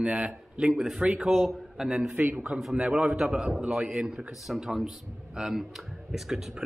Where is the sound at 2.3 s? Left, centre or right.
Centre.